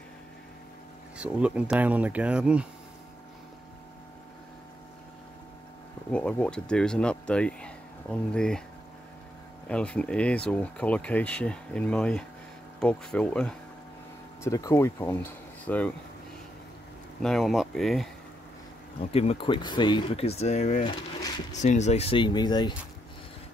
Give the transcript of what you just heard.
Sort of looking down on the garden. But what I want to do is an update on the elephant ears or colocasia in my bog filter to the koi pond. So now I'm up here, I'll give them a quick feed because they're as soon as they see me they